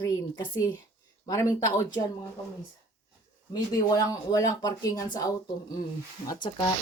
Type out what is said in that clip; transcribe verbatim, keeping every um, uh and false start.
Kasi maraming tao dyan, mga kamis. Maybe walang walang parkingan sa auto. Mm. At saka